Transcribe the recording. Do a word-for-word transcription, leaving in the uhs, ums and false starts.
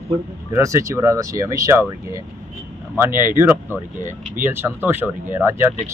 ಗೃಹ ಸಚಿವರಾದ ಶ್ರೀ ಅಮಿತ್ ಶಾ ಅವರಿಗೆ, ಮಾನ್ಯ ಯಡಿಯೂರಪ್ಪನವರಿಗೆ, ಬಿ ಎಲ್ ಸಂತೋಷ್ ಅವರಿಗೆ, ರಾಜ್ಯಾಧ್ಯಕ್ಷ.